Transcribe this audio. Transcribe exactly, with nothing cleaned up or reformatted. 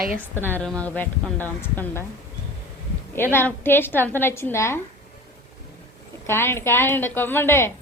తాగేస్తున్నారు మాకు పెట్టకుండా ఉంచకుండా. ఏదైనా టేస్ట్ అంత నచ్చిందా? కానివ్వండి కానివ్వండి, కొమ్మండి.